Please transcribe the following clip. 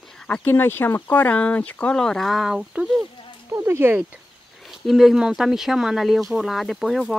Aqui nós chama corante, coloral, tudo, todo jeito. E meu irmão tá me chamando ali, eu vou lá, depois eu volto.